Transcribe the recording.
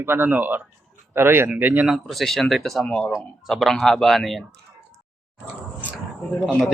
Panonood. Pero yan, ganyan ang prosesyon rito sa Morong. Sobrang haba na yan. Ano.